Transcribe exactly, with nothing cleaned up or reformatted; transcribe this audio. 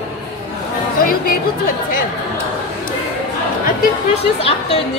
So you'll be able to attend. I think Precious afternoon.